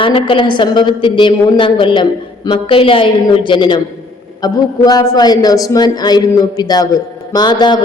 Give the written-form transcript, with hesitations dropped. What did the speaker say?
സ്ഥാനക്കലഹ സംഭവത്തിന്റെ മൂന്നാം കൊല്ലം മക്കയിലായിരുന്നു ജനനം. അബൂ ഖുഹാഫ എന്ന ഉസ്മാൻ ആയിരുന്നു പിതാവ്. മാതാവ്.